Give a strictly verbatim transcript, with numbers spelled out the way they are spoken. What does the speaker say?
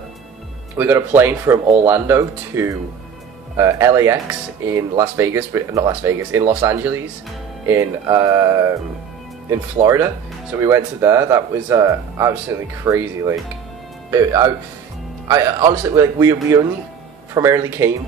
We got a plane from Orlando to uh, L A X in Las Vegas, but not Las Vegas, in Los Angeles, in um, in Florida. So we went to there. That was uh, absolutely crazy. Like, it, I, I honestly, like we we only primarily came